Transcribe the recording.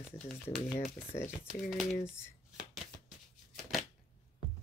Messages do we have for Sagittarius?